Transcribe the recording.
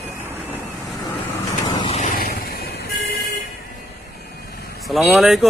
আসসালামু আলাইকুম।